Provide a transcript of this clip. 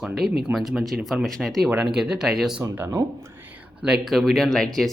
మీకు మంచి మంచి ఇన్ఫర్మేషన్ అయితే ఇవ్వడానికి అయితే ట్రై చేస్తూ ఉంటాను. లైక్ వీడియోని లైక్ చేసి.